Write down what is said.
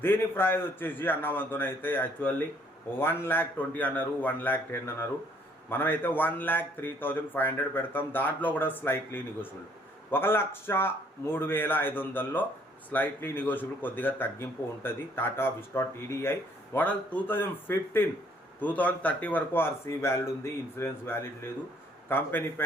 దీని ప్రైస్ వచ్చేసి అన్న మనతోనైతే యాక్చువల్లీ 1,20,000 అన్నారు, 1,10,000 అన్నారు. మనమైతే 1,03,500 పెడతాం. దాంట్లో కూడా స్లైట్లీ నెగోషియబుల్. 1,03,500లో స్లైట్లీ నెగోషియబుల్, కొద్దిగా తగ్గింపు ఉంటుంది. టాటా vista TDI model 2015, 2030 వరకు ఆర్సీ వ్యాలిడ్ ఉంది. ఇన్సూరెన్స్ వ్యాలిడ్ లేదు. కంపెనీ.